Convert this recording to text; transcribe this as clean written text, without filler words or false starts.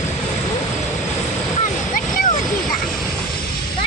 અને કેટલું સુધી જાય?